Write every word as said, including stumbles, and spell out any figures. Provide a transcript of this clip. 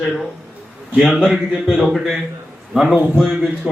మీ అందరికీ చెప్పేది ఒకటే, నన్ను ఉపయోగించుకో.